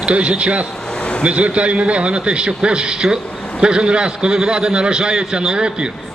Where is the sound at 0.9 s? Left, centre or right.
Left.